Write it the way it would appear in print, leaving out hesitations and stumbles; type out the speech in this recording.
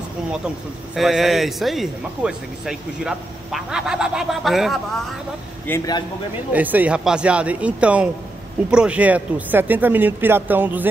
Com um motão que você vai sair. É isso aí. É uma coisa, tem que sair com o girado. E a embreagem o bagulho é meio louco. É isso aí, rapaziada. Então, o projeto 70mm Piratão,